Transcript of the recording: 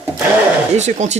Et je continue.